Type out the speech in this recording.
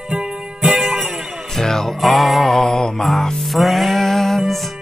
Tell all my friends.